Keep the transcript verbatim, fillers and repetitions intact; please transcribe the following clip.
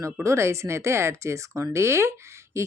రైస్ని అయితే యాడ్ చేసుకోండి. ఈ.